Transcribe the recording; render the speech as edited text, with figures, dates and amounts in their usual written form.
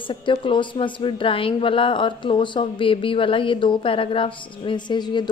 सकते हो clothes must be drying वाला और clothes of baby वाला, ये दो पैराग्राफ्स में से ये।